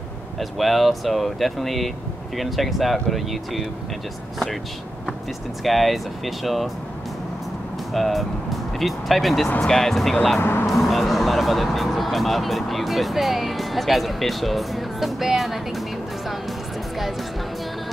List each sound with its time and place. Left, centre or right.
0.4 s speech: centre
5.6 s speech: centre
7.9 s speech: centre
10.4 s speech: left
10.7 s speech: centre